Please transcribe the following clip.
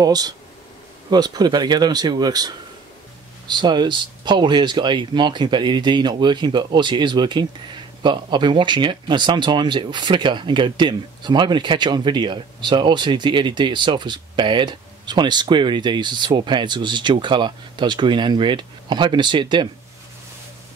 Was. Well, let's put it back together and see if it works. So this pole here's got a marking about the LED not working, but obviously it is working. But I've been watching it, and sometimes it will flicker and go dim. So I'm hoping to catch it on video. So obviously the LED itself is bad. It's one of these square LEDs, it's 4 pads because it's dual colour, does green and red. I'm hoping to see it dim.